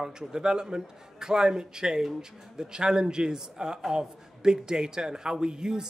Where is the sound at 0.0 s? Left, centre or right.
Centre.